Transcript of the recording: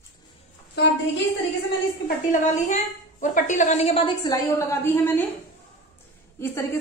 तो आप देखिए इस तरीके से मैंने इस पे पट्टी लगा ली है और पट्टी लगाने के बाद एक सिलाई और लगा दी है मैंने इस तरीके।